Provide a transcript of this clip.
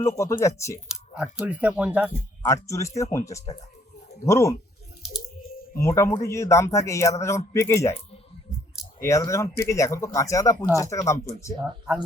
কত যাচ্ছে? 48 থেকে 50। 48 থেকে 50 টাকা। ধরুন মোটামুটি যদি দাম থাকে, এই আদাটা যখন পেকে যায়, এখন তো কাঁচা আদা 50 টাকা দাম চলছে।